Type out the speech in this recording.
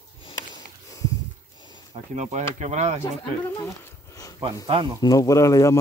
Aquí no puede ser quebrada, sino que pantano. No, por eso le llama.